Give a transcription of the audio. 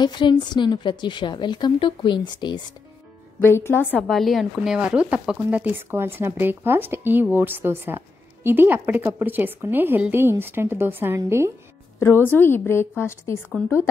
Hi friends, నేను Pratyusha. Welcome to Queen's Taste. Weight loss అవ్వాలి అనుకునేవారు తప్పకుండా తీసుకోవాల్సిన బ్రేక్ఫాస్ట్ ఈ ఓట్స్ దోశ. ఇది అప్పటికప్పుడు చేసుకునే హెల్దీ ఇన్స్టెంట్ దోశ అండి. రోజు ఈ బ్రేక్ఫాస్ట్ తీసుకుంటూ